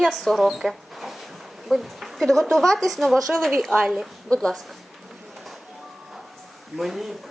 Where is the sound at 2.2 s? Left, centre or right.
Centre.